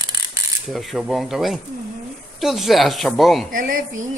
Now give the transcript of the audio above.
Você achou bom também? Uhum. Tudo você acha bom? É levinho.